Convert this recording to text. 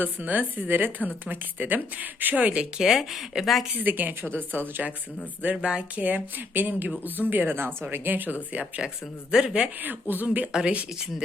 Odasını sizlere tanıtmak istedim. Şöyle ki belki siz de genç odası alacaksınızdır. Belki benim gibi uzun bir aradan sonra genç odası yapacaksınızdır ve uzun bir arayış içinde.